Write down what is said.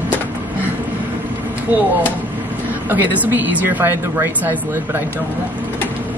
Cool. Okay, this would be easier if I had the right size lid, but I don't.